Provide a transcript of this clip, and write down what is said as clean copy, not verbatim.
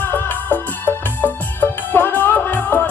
পরমে।